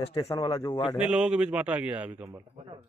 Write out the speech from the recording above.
Station वाला जो ward है। कितने लोगों के बीच बांटा गया है अभी कंबल?